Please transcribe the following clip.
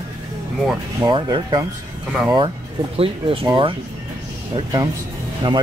More. More. There it comes. Come out. More. Complete restoration. More. There it comes. Now my